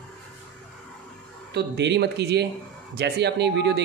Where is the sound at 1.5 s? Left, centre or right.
Right.